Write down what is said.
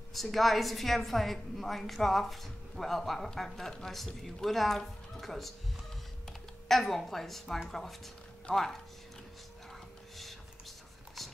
So guys, if you ever play Minecraft, well, I bet most of you would have, because everyone plays Minecraft. Alright.